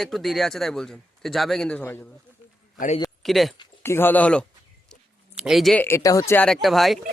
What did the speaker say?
একটু দেরি আছে তাই বলছেন, তো যাবে কিন্তু সবাই যাবে। আর এই যে কিরে কি খাওয়া দাওয়া হলো? এই যে এটা হচ্ছে আর একটা ভাই।